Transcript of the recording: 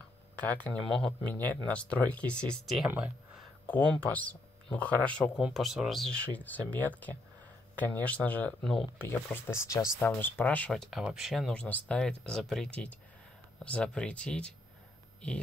Как они могут менять настройки системы? Компас. Ну хорошо, компасу разрешить заметки. Конечно же, ну, я просто сейчас ставлю спрашивать, а вообще нужно ставить запретить. Запретить. И